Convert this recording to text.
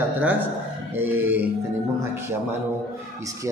Atrás tenemos aquí a mano izquierda.